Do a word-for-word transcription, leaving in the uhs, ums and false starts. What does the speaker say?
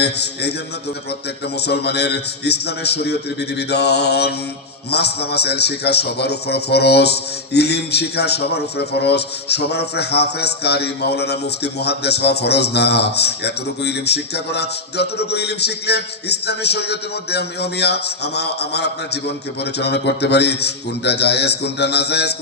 এই জন্য তুমি প্রত্যেকটা মুসলমানের ইসলামের শরীয়তের বিধিবিধান, মাসলা মাসাইল শেখা সবার উপরে ফরজ, ইলিম শেখা সবার উপরে ফরজ, সবার উপরে হাফেজ, কারি, মাওলানা, মুফতি, মুহাদ্দিস হওয়া ফরজ না। এতটুকু ইলিম শিক্ষা করা, যতটুকু ইলিম শিখলে ইসলামী শরীয়তের মধ্যে আমি অমিয়া আমার আমার আপনার জীবনকে পরিচালনা করতে পারি, কোনটা জায়েজ, কোনটা না জায়েজ।